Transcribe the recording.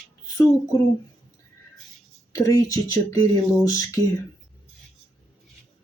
Цукру 3 чи 4 ложки.